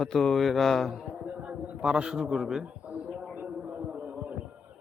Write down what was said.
হয়তো এরা পাড়া শুরু করবে।